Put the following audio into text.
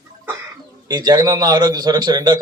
ఈ జగనన్న ఆరోగ్య సురక్ష రెండో.